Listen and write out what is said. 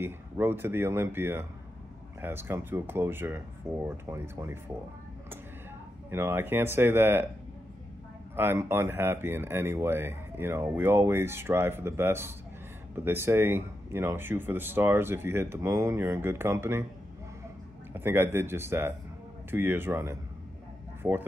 Road to the Olympia has come to a closure for 2024. You know, I can't say that I'm unhappy in any way. You know, we always strive for the best, but they say, you know, shoot for the stars. If you hit the moon, you're in good company. I think I did just that. 2 years running. Fourth.